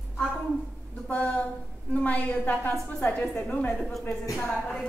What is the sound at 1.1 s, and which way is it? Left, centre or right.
A woman's voice, left.